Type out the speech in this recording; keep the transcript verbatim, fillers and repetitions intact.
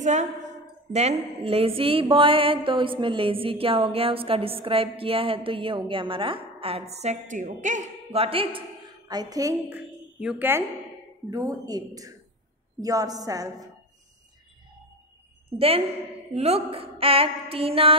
Then lazy boy है तो इसमें लेजी क्या हो गया, उसका डिस्क्राइब किया है, तो ये हो गया हमारा adjective. Okay, got it? I think you can do it yourself. Then look at Tina.